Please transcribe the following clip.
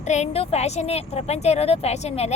Trend ಫ್ಯಾಷನ್ನೇ, ಪ್ರಪಂಚ ಇರೋದು fashion ಮೇಲೆ.